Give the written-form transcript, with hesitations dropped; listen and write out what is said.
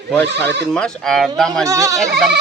বয়স 3.5 মাস, আর দাম আসবে একদম।